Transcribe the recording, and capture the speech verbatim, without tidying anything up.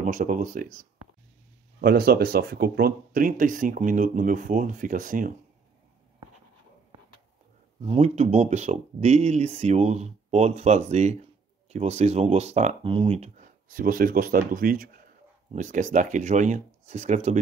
Mostrar para vocês. Olha só, pessoal, ficou pronto trinta e cinco minutos no meu forno, fica assim, ó. Muito bom, pessoal, delicioso. Pode fazer que vocês vão gostar muito. Se vocês gostaram do vídeo, não esquece de dar aquele joinha, se inscreve também.